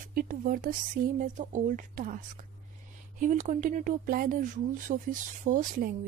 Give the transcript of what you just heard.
It were the same as the old task. He will continue to apply the rules of his first language.